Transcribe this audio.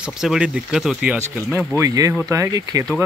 सबसे बड़ी दिक्कत होती है आजकल में वो ये होता है कि खेतों का।